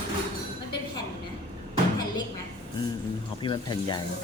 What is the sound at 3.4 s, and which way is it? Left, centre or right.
Speech, left.